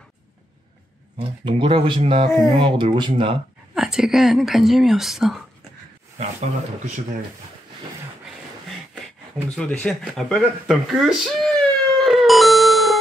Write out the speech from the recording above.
어? 농구를 하고 싶나? 공룡하고 놀고 싶나? 아직은 관심이 없어. 아빠가 덩크슛 해야겠다. 홍수 대신 아빠가 덩크슛!